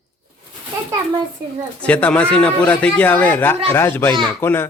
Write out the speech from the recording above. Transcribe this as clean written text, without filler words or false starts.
શેતા માસીના પૂરા થઈ ગયા, હવે રાજભાઈના. કોના?